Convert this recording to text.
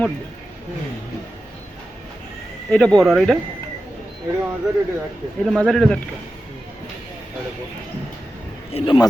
উঠবে। এটা বড় আর এটা এটা মাঝারি, এটা ঝাটকা। এটা।